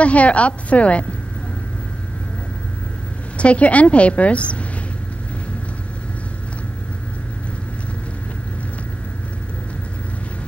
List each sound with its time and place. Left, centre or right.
0.0 s a woman's voice: left
3.3 s a woman's voice: left